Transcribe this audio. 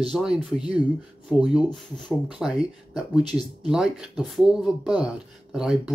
Designed for you from clay, that which is like the form of a bird, that I